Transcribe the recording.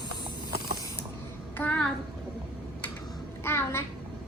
9 9นะ